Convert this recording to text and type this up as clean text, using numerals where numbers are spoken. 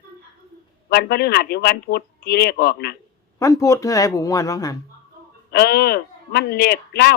วันพฤหัสหรือวันพุธที่เลขออกนะ วันพุธเท่าไหร่บุงวดว่างหัน เออ มันเลขเล่า